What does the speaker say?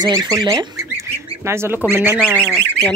زي الفل اهي. أنا عايزه أقول لكم ان أنا يعني.